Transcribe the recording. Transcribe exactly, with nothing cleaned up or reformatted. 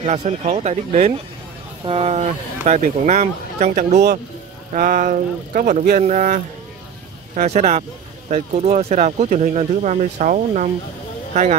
Là sân khấu tại đích đến à, tại tỉnh Quảng Nam trong chặng đua à, các vận động viên à, xe đạp tại cuộc đua xe đạp cúp truyền hình lần thứ ba mươi sáu năm hai nghìn.